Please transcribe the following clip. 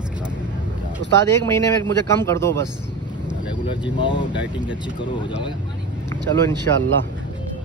उस्ताद एक महीने में मुझे कम कर दो बस। रेगुलर जिम आओ, डाइटिंग अच्छी करो, हो जाओगे। चलो इंशाअल्लाह।